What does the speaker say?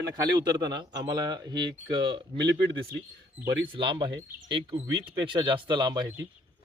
खाली उतरताना आम्हाला ही एक मिलीपीड दिसली, बरीच लांब आहे, एक वीतपेक्षा जास्त लांब आहे ती.